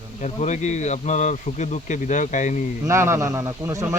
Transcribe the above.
এরপরে কি আপনারা সুখে দুঃখে বিধায়ক আইনি? না না না না না, কোনো সময়।